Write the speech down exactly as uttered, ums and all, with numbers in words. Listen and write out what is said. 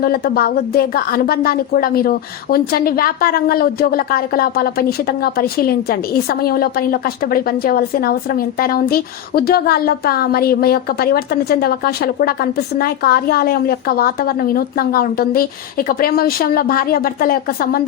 బంధువులతో భావోద్వేగ అనుబంధాన్ని కూడా మీరు ఉంచండి. వ్యాపార రంగంలో ఉద్యోగుల కార్యకలాపాలపై నిశితంగా పరిశీలించండి. ఈ సమయంలో పనిలో కష్టపడి పనిచేయవలసిన అవసరం ఎంతైనా ఉంది. ఉద్యోగాల్లో ప- మరి మీ యొక్క పరివర్తన చెందే అవకాశాలు కూడా కనిపిస్తున్నాయి. కార్యాలయం యొక్క వాతావరణం వినూత్నంగా ఉంటుంది. ఇక ప్రేమ విషయంలో భార్యాభర్తల యొక్క సంబంధం.